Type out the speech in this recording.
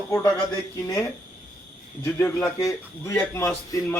অল্প টাকা দিয়ে কিনে যদি এগুলাকে 2-1 মাস 3 মাস।